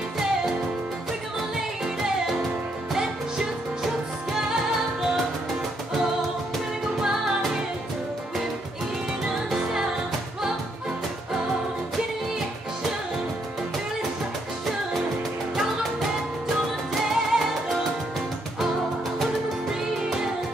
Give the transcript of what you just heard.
Freaking my lady, then shoots, got oh, really go on and do it in a sound. Oh, oh, get the action, feel attraction. Got my head on the dead. Oh, I wanna be free.